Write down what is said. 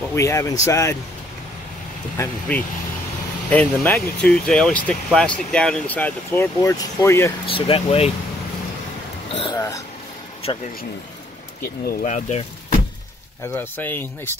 What we have inside happens to be, and the Magnitudes, they always stick plastic down inside the floorboards for you, so that way truckers are getting a little loud there. As I was saying, they